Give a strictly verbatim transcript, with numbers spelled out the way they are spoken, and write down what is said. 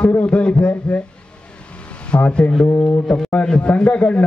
सुरू होतो इथे. हा चेंडू टप्पन संघाकडनं.